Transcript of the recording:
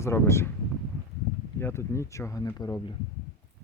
Зробиш? Я тут нічого не пороблю.